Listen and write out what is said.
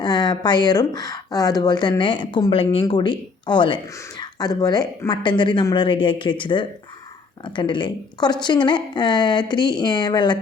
പയറും അതുപോലെ തന്നെ കുമ്പളങ്ങയും കൂടി ഓലൻ, അതുപോലെ മട്ടൻ കറി നമ്മൾ റെഡിയാക്കി വെച്ചത് കണ്ടില്ലേ. കുറച്ചിങ്ങനെ ഇത്തിരി വെള്ള.